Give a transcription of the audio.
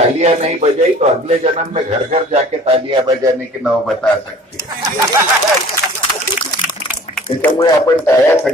तालियां नहीं बजाई तो अगले जन्म में घर घर जाके तालियां बजाने की नौबत आ सकती है. त्याच्यामुळे आपण टाळ्या.